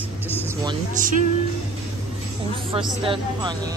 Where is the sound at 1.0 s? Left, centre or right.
Right.